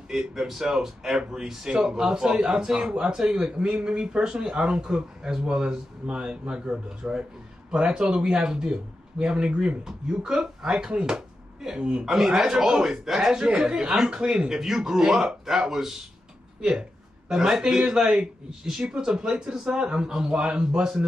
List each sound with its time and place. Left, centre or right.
0.1 s a man's voice: centre
17.3 s a man's voice: centre